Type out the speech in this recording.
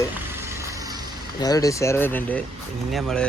ഞാനൊരു ഡിസയർ വരുന്നുണ്ട്. പിന്നെ നമ്മൾ.